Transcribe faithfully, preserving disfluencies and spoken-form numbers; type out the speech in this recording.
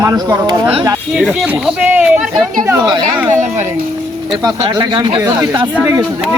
মানুষ করো। কি হবে? একটা গান।